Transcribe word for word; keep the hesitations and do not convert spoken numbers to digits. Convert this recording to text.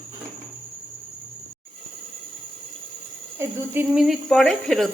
এই দু তিন মিনিট পরে ফেরত।